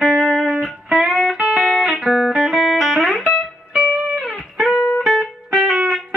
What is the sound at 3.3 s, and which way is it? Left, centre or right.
Music, centre.